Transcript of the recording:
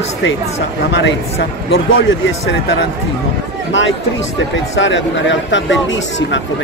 Tristezza, l'amarezza, l'orgoglio di essere tarantino, ma è triste pensare ad una realtà bellissima come